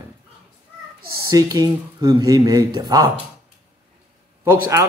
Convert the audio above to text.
seeking whom he may devour. Folks, out.